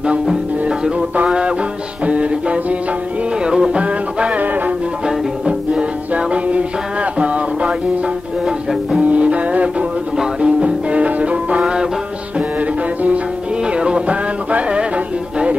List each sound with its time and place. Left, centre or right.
0.3 s music: centre
0.9 s music: right
9.0 s music: right
11.6 s music: centre
12.4 s music: right